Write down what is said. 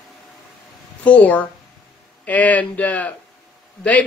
4, and they